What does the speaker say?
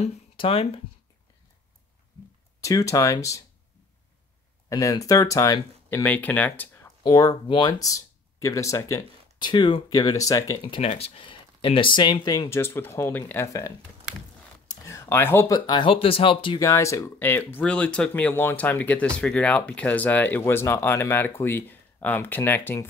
Time, two times, and then third time it may connect, or once, give it a second, two, give it a second, and connect. And the same thing just with holding FN. I hope this helped you guys. It really took me a long time to get this figured out because it was not automatically connecting.